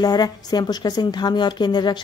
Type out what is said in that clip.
लहरें। सीएम पुष्कर सिंह धामी और केंद्रीय रक्षा।